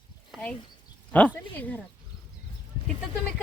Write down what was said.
काय? हा? असेल की घरात तिथं तुम्ही.